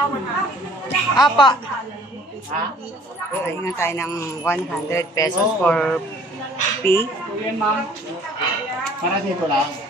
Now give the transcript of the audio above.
Apa. Hinga tayo ng 100 pesos for fee. Para dito lang.